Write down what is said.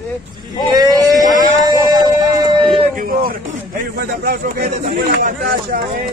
Tiempo. Hey, un fuerte aplauso, gente. Esta fue la batalla.